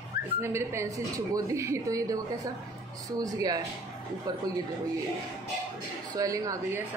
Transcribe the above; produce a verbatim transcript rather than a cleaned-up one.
इसने मेरी पेंसिल चुभो दी तो ये देखो कैसा सूज गया है ऊपर को, ये देखो ये स्वेलिंग आ गई है।